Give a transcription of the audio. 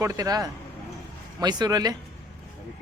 ಕೊಡ್ತೀರಾ ಮೈಸೂರಲ್ಲಿ?